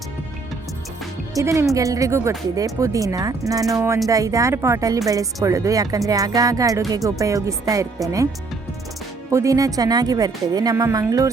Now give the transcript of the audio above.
ಇದು ನಿಮಗೆಲ್ರಿಗೂ ಗೊತ್ತಿದೆ, ಪುದೀನ. ನಾನು ಒಂದು 5-6 ಪಾಟಲ್ಲಿ ಬೆಳೆಸ್ಕೊಳ್ಳೋದು, ಯಾಕಂದರೆ ಆಗಾಗ ಅಡುಗೆಗೆ ಉಪಯೋಗಿಸ್ತಾ ಇರ್ತೇನೆ. ಪುದೀನ ಚೆನ್ನಾಗಿ ಬರ್ತದೆ. ನಮ್ಮ ಮಂಗಳೂರು.